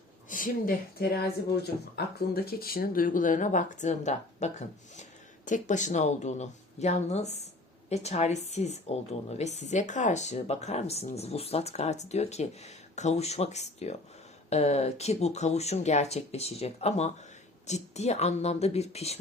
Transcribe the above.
Şimdi Terazi burcum, aklındaki kişinin duygularına baktığımda bakın, tek başına olduğunu, yalnız ve çaresiz olduğunu ve size karşı, bakar mısınız, Vuslat kartı diyor ki kavuşmak istiyor. Ki bu kavuşum gerçekleşecek ama ciddi anlamda bir pişmanlık.